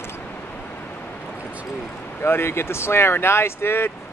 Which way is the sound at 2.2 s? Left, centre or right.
Left.